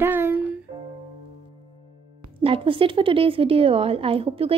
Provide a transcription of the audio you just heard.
Done. That was it for today's video all. I hope you guys